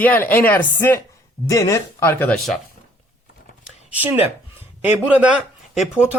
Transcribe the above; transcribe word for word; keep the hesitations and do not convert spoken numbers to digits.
Enerjisi denir arkadaşlar. Şimdi e, burada e, potansiyel